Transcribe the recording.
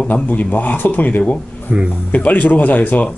남북이 막 소통이 되고 빨리 졸업하자 해서.